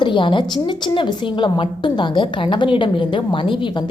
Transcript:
மாதிரியான சின்ன சின்ன விஷயங்களை மட்டும்தாங்க கணவனிடம் இருந்து மனைவி வந்து